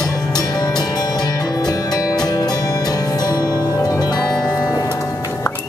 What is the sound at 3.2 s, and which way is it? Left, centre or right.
Music, left.